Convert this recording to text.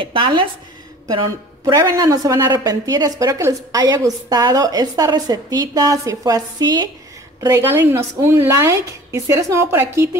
Vegetales, pero pruébenla, no se van a arrepentir. Espero que les haya gustado esta recetita. Si fue así, regálenos un like. Y si eres nuevo por aquí, te